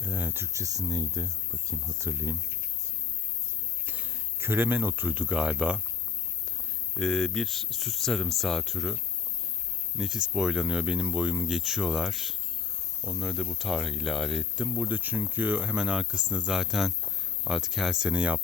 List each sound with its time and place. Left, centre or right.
0.0 s speech: centre
3.8 s speech: centre
6.9 s speech: centre
10.0 s speech: centre